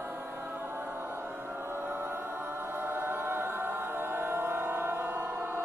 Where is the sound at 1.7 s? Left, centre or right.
Right.